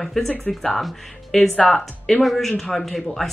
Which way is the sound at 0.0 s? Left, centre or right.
Centre.